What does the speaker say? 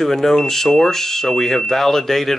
To a known source, so we have validated